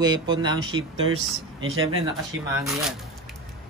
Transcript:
Weapon na ang shifters. And syempre naka Shimano yan.